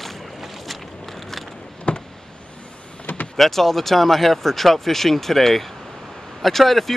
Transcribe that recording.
That's all the time I have for trout fishing today. I tried a few